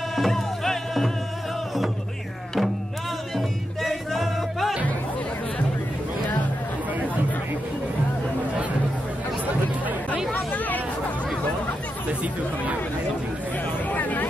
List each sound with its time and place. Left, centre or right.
0.1 s music: centre
3.3 s music: centre
10.3 s hubbub: left
13.8 s a sound: left